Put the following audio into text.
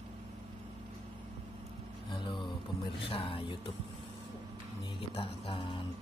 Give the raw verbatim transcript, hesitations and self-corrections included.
Halo pemirsa YouTube, ini kita akan